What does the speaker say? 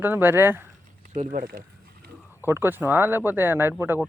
బర్రె సోలిపడక. కొట్టుకొచ్చినావా లేకపోతే నైట్ పూట?